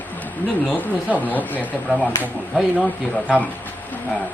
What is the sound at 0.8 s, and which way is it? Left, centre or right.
Speech, left.